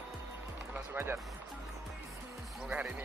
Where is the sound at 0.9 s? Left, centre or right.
Right.